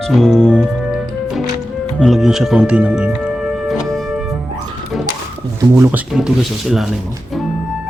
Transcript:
So, nalagyan siya konti ng ink. Tumulo kasi dito guys, oh, sa ilalim, oh.